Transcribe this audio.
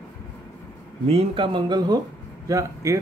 Mean का मंगल हो या 8th।